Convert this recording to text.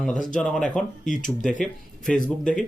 বাংলাদেশের জনগণ এখন ইউটিউব দেখে, ফেসবুক দেখে।